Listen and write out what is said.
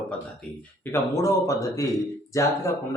పద్ధతి. ఇక మూడవ పద్ధతి జాతక కుండ.